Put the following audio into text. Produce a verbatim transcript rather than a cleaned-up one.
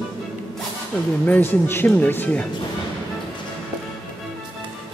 The amazing chimneys here.